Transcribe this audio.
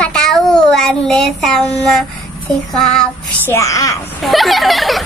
Ketahuan deh sama si Kapsya.